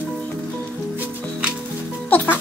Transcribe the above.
できた。